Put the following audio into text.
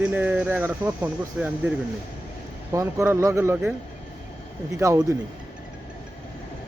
দিনের 11টার সময় ফোন করছে, আমি দেরি করি নাই। ফোন করার লগে লগে কি গাও দিনি।